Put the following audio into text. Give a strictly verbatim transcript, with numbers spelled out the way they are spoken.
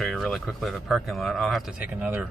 Show you really quickly the parking lot. I'll have to take another